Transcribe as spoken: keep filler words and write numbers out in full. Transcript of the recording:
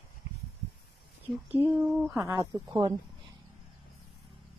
กิ้วกิ้วค่ะทุกคน